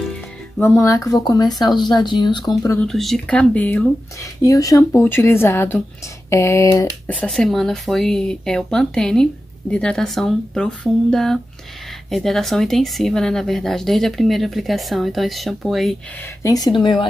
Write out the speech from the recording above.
Vamos lá que eu vou começar os usadinhos com produtos de cabelo. E o shampoo utilizado essa semana foi o Pantene, de hidratação profunda, hidratação intensiva, né, na verdade, desde a primeira aplicação. Então esse shampoo aí tem sido meu